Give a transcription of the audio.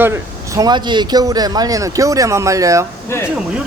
송아지 겨울에 말리는, 겨울에만 말려요? 네.